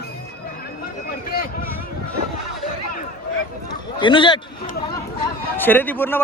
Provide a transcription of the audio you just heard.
इनू शेठ, शर्यती पूर्ण.